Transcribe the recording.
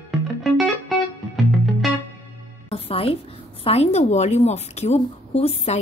5. Find the volume of cube whose side